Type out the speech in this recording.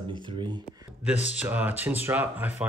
73. This chin strap I find